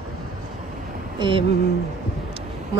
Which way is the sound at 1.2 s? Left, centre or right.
Centre.